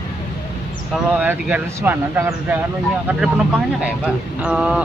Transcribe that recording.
Kalau L300 mana ada anunya, kada ada penumpangnya kayak apa? Oh.